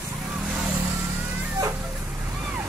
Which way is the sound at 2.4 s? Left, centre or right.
Right.